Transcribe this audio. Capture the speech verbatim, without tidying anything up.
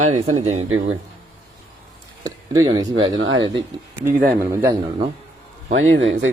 ကြိမ်ဆယ့်နှစ်ကြိမ်တွေ့ဘူးအတွေ့အကြုံတွေရှိပါတယ်ကျွန်တော်အဲ့ဒါပြီးပြီးသားရင်မလို့မပြချင်တော့နော်ဝမ်းချင်းဆိုရင်စိတ်။